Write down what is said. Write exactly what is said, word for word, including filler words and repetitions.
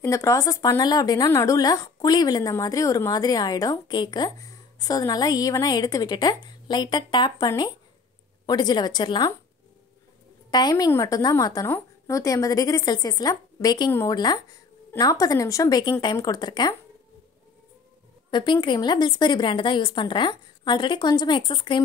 இந்த ப்ராசஸ் பண்ணலை அப்படின்னா நடுவில் குழி விழுந்த மாதிரி ஒரு மாதிரி ஆகிடும் கேக்கு. ஸோ அது நல்லா ஈவனாக எடுத்து விட்டுட்டு லைட்டாக டேப் பண்ணி ஒடிஜில் வச்சிடலாம். டைமிங் மட்டும்தான் மாற்றணும். நூற்றி எண்பது டிகிரி செல்சியஸில் பேக்கிங் மோடில் நாற்பது நிமிஷம் பேக்கிங் டைம் கொடுத்துருக்கேன். விப்பிங் க்ரீமில் பில்ஸ்பெரி பிராண்டு தான் யூஸ் பண்ணுறேன். ஆல்ரெடி கொஞ்சம் எக்ஸஸ் க்ரீம்.